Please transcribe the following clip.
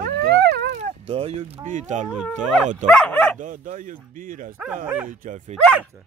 Da, da, iubita lui tata, da, da, da, iubirea, stai aici, fetiță.